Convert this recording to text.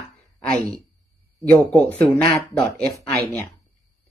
ไอ yokozuna.fi เนี่ย